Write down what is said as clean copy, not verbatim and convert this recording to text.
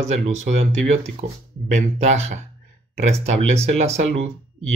Del uso de antibiótico. Ventaja: restablece la salud y